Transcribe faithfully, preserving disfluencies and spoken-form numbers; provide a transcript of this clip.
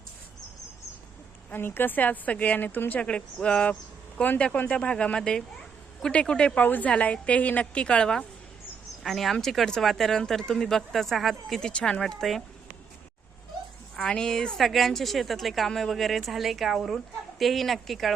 आणि कसे आज सगळे आणि तुमच्याकडे अ, कोणत्या कोणत्या भागामध्ये कुठे कुठे पाऊस झालाय तेही नक्की कळवा. आणि आमच्याकडचं वातावरण तर तुम्ही बघताच आहात, किती छान वाटतंय. आणि सगळ्यांचे शेतातले कामे वगैरे झाले का आवरून, तेही नक्की कळवा.